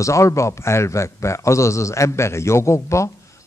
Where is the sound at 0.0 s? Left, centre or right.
Left.